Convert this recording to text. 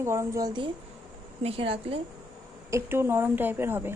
গরম জল দিয়ে মেখে রাখলে একটু নরম টাইপের হবে।